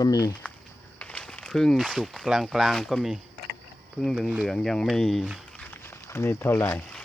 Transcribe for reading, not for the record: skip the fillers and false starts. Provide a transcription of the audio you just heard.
ก็มี ผึ้งสุกกลางๆก็มี ผึ้งเหลืองๆยังไม่ นี่เท่าไหร่